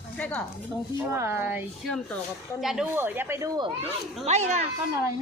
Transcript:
ใช่ก็ ตรงที่ว่าเชื่อมต่อกับต้น จะดูเหรอจะไปดูเหรอ ไปนะต้นอะไร